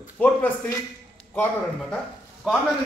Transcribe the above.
4+3 corner అనమాట. Corner.